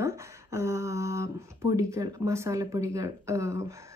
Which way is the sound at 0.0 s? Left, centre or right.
Centre.